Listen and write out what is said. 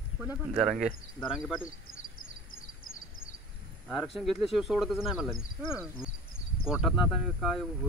जरांगे. जरांगे पाटील आरक्षण घेतल्याशिवाय सोडतच नाही मला मी. कोर्टात ना आता मी काय.